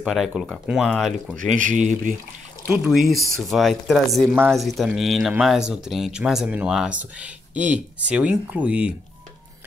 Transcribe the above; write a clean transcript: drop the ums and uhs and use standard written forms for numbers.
Separar e colocar com alho, com gengibre. Tudo isso vai trazer mais vitamina, mais nutriente, mais aminoácido. E se eu incluir